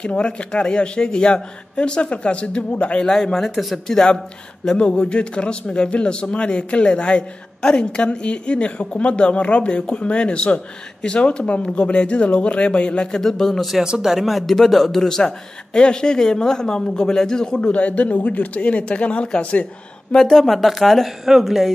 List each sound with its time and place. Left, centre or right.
0.0 s speech: left
3.1 s a man's voice: centre
13.2 s a man's voice: centre
13.8 s a man's voice: centre